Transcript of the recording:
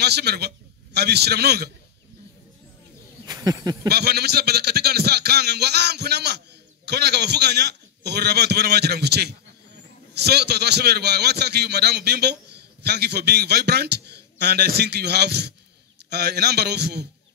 Mwashemererwa? Abaishiki munonga. Bafande Mukiza bakateganisa akanga ngu, "Nkunama." Koona akabavuganya, ohurira abantu boona bagira ngu kye. So, twaba twashemererwa. I want to thank you, Madam Bimbo. Thank you for being vibrant, and I think you have a number of